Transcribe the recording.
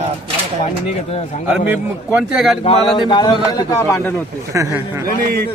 पाणी निघत. अरे मी कोणत्या गाडीत मला नाही, मी तुला दाखवतो. भांडण होते. नाही.